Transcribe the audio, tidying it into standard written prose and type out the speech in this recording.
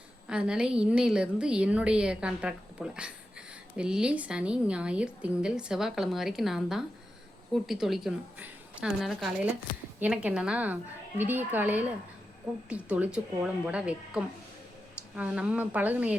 அதனால இன்னையிலேருந்து என்னுடைய கான்ட்ராக்ட் போல் வெள்ளி, சனி, ஞாயிறு, திங்கள், செவ்வாய்க்கிழமை வரைக்கும் நான் தான் கூட்டி தொளிக்கணும். அதனால் காலையில் எனக்கு என்னென்னா, விடிய காலையில் கூட்டி தொளிச்சு கோலம் போட வெக்கம். நம்ம பழகுன.